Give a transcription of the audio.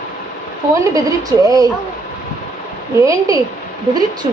ఫోన్ని బెదిరించు. ఏయ్ ఏంటి బెదిరించు.